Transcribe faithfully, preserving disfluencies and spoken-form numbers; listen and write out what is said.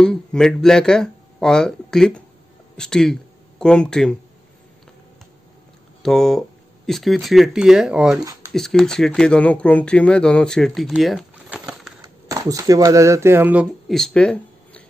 Met black है और clip steel Chrome trim. तो इसकी भी थ्री एट्टी है और इसकी भी थ्री एट्टी है, दोनों क्रोम ट्रिम है, दोनों थ्री एट्टी की है। उसके बाद आ जाते हैं हम लोग इस पर।